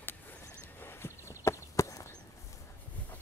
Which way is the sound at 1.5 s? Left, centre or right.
Left.